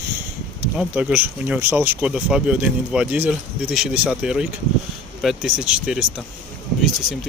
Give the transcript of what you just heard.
А також універсал Шкода Фабія 1.2 дизель, 2010 рік, 5400, 207.